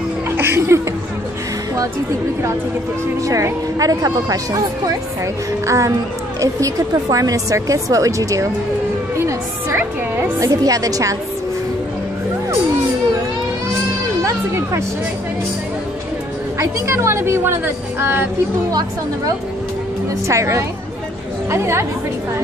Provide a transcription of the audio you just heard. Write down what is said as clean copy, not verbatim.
Well, do you think we could all take a picture together? Sure. I had a couple questions. Oh, of course. Sorry. If you could perform in a circus, what would you do? In a circus? Like if you had the chance. Ooh, that's a good question. I think I'd want to be one of the people who walks on the rope. Tightrope. I think that'd be pretty fun.